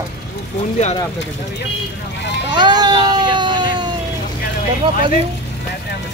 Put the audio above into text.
Phone भी आ रहा है आपका किसी।